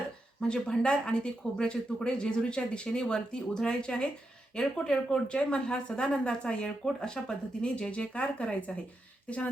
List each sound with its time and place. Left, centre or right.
0.4 s speech: centre